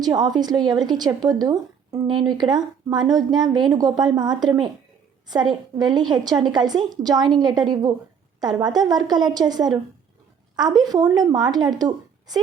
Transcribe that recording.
ఆఫీస్లో ఎవరికి చెప్పొద్దు, నేను ఇక్కడ మనోజ్ఞ వేణుగోపాల్ మాత్రమే. సరే వెళ్ళి హెచ్ఆర్ని కలిసి జాయినింగ్ లెటర్ ఇవ్వు, తర్వాత వర్క్ అలర్ట్ చేస్తారు. అభి ఫోన్లో మాట్లాడుతూ.